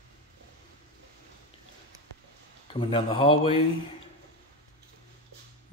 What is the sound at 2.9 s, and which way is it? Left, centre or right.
Speech, centre.